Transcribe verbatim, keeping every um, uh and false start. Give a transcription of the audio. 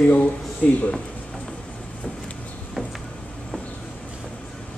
Siebert.